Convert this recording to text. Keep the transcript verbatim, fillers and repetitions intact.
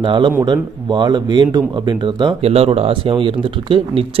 நலமுடன் வாழ வேண்டும் அப்படின்றது தான் எல்லாரோட ஆசையாகவும் இருந்துட்டு இருக்கு. நிச்சயம்.